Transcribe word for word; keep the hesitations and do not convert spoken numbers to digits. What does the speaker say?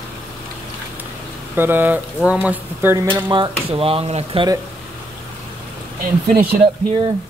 But uh, we're almost at the thirty minute mark, so I'm gonna cut it and finish it up here.